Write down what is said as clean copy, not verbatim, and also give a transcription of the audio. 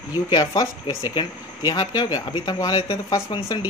You क्या है first या सेकंड। तो यहाँ पे क्या हो गया, अभी तक वहाँ लेते हैं तो first function.